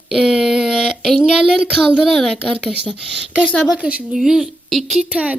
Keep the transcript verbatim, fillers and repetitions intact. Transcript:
e, engelleri kaldırarak arkadaşlar. Arkadaşlar bakın şimdi yüz iki tane.